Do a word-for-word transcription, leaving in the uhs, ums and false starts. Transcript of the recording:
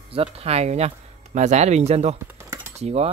Rất hay nhá. Mà giá thì bình dân thôi, chỉ có.